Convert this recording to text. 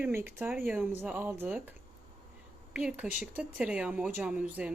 Bir miktar yağımızı aldık. Bir kaşık da tereyağımı ocağımın üzerine.